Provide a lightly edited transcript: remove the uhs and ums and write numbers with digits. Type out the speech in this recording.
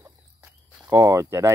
ก็จะได้